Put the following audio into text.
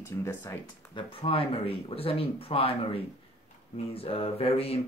The site. The primary, what does that mean? Primary means very.